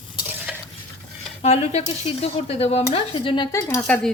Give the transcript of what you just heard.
আলুটাকে সিদ্ধ করতে দেবো আমরা, সেজন্য একটা ঢাকা দিয়ে।